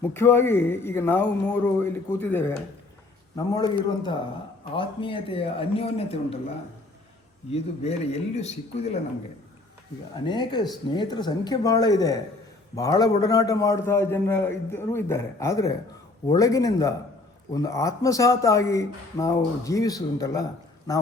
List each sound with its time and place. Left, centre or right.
0.0 s a man's voice: centre
7.5 s speech: centre
10.2 s a man's voice: centre